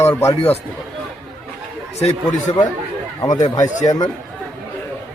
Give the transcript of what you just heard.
আবার বাড়িও আসতে পারে। সেই পরিষেবা আমাদের ভাইস চেয়ারম্যান।